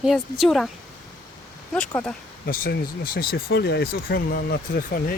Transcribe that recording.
Jest dziura. No szkoda. Na szczęście folia jest ochronna na telefonie.